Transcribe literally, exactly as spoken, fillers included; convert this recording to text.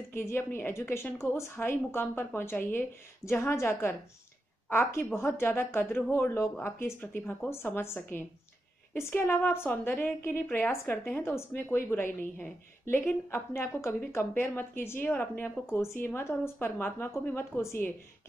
कीजिए, अपनी एजुकेशन को उस हाई मुकाम पर पहुंचाइए जहां जाकर आपकी बहुत ज़्यादा कद्र हो और लोग आपकी इस प्रतिभा को समझ सकें। इसके अलावा आप सौंदर्य के लिए प्रयास करते हैं तो उसमें कोई बुराई नहीं है, लेकिन अपने आप को कभी भी कंपेयर मत कीजिए और अपने आप को कोसिए मत और उस परमात्मा को भी मत कोसिए।